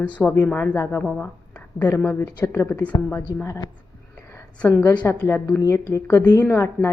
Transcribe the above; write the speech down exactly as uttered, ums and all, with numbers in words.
स्वाभिमान जागा व्हावा. धर्मवीर छत्रपती संभाजी महाराज. संघर्षातल्या दुनियेतले कधीही न आटणारे.